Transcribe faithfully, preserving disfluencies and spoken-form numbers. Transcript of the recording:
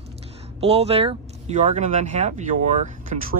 Below there, you are gonna then have your control.